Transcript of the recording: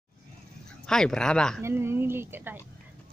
Hi, brother. Nani nili ka dai.